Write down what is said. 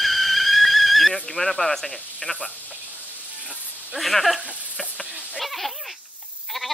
Gimana Pak rasanya? Enak Pak? Enak.